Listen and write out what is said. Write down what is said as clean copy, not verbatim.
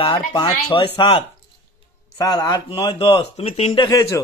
4 5 6 7 7 8 9 10, তুমি 3টে খেয়েছো।